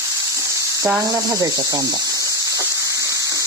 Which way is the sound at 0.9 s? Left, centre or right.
Right.